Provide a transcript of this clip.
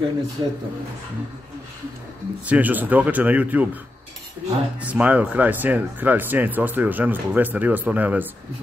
Sinoć sam te okačio na YouTube. Smajlo, kralj Sjenice ostavio ženu zbog Vesne Rivas, to nema veze.